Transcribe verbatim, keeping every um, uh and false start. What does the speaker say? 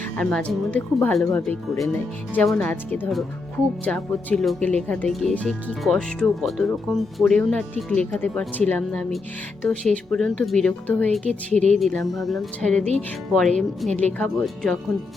আর মাঝে মধ্যে খুব ভালোভাবেই করে নেয়। যেমন আজকে ধরো খুব চাপ হচ্ছিলো ওকে লেখাতে গিয়ে, সে কী কষ্ট, কত রকম করেও না ঠিক লেখাতে পারছিলাম না আমি। তো শেষ পর্যন্ত বিরক্ত হয়ে গিয়ে ছেড়েই দিলাম, ভাবলাম ছেড়ে দিই, পরে লেখাবো যখন।